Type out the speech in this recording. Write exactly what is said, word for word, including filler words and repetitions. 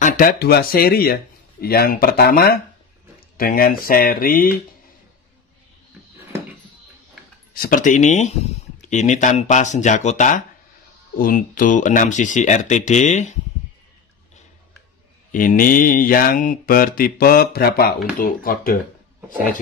Ada dua seri ya. Yang pertama dengan seri seperti ini. Ini tanpa senjakota untuk enam sisi R T D. Ini yang bertipe berapa untuk kode? Saya